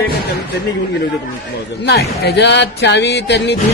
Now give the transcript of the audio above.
त्यांनी घेऊन गेले होते तुम्हाला? नाही, त्याच्यात चावी त्यांनी दिली.